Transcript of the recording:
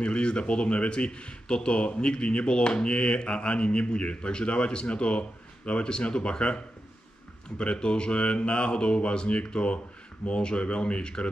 List a podobné veci. Toto nikdy nebolo, nie je a ani nebude. Takže dávajte si na to bacha, pretože náhodou vás niekto môže veľmi škaredo.